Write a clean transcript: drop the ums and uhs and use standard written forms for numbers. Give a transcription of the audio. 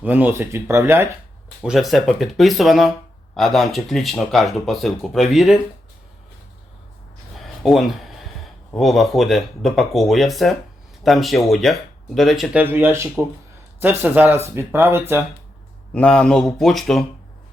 Виносить, відправлять. Уже все попідписувано. Адамчик лично кожну посилку провірив. Он, Вова ходить, допаковує все. Там ще одяг, до речі, теж у ящику. Це все зараз відправиться на Нову почту.